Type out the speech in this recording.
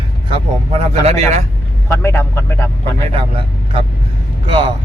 ครับผมพอทำเสร็จแล้วดีนะ ควันไม่ดำควันไม่ดำ ควันไม่ดำแล้วครับ ก็